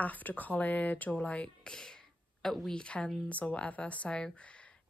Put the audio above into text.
after college or like at weekends or whatever. So